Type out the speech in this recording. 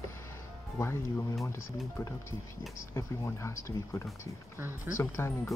Why you may want to be productive? Yes, everyone has to be productive. Some time ago,